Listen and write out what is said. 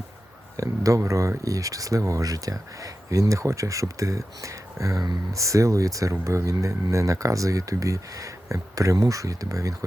Доброго і щасливого життя. Він не хоче, щоб ти силою це робив, він не наказує тобі, примушує тебе. Він хоче.